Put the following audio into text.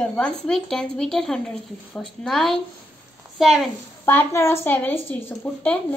Ones beat, tens beat and hundreds beat. First 9, 7. Partner of 7 is 3, so put 10.